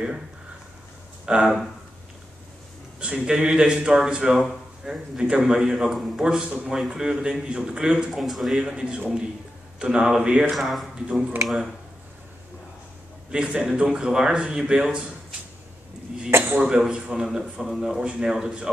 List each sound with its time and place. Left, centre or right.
1.2 s speech: centre
3.0 s speech: centre
4.4 s a sound: centre
5.1 s speech: centre
8.1 s speech: centre
8.5 s speech: centre
10.5 s speech: centre
13.3 s speech: centre
16.3 s a sound: right
16.5 s speech: centre